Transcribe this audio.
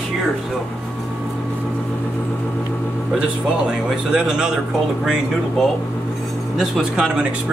Year, so, or this fall anyway. So there's another Cola Grain noodle bowl. And this was kind of an experiment.